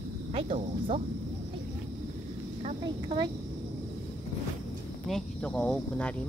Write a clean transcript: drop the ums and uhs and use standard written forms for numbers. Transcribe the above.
はい、どうぞ。はい。かわいいかわいい。ね、人が多くなり